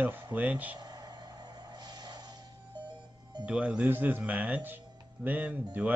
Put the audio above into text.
A flinch. Do I lose this match? Then do